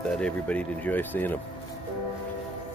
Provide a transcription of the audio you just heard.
Thought everybody'd enjoy seeing them.